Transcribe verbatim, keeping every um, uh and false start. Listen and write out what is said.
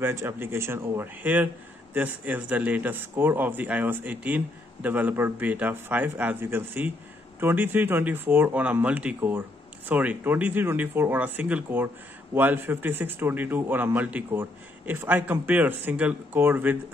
Bench application over here. This is the latest score of the i O S eighteen developer beta five. As you can see, twenty-three twenty-four on a multi-core, sorry, twenty-three twenty-four on a single core, while fifty-six twenty-two on a multi-core. If I compare single core with